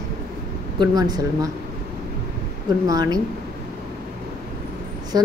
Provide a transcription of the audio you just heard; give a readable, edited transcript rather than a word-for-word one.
Good morning சொல்லுமா. Good morning.